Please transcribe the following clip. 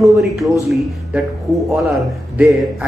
Know very closely that who all are there.